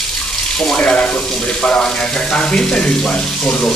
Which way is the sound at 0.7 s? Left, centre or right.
Left.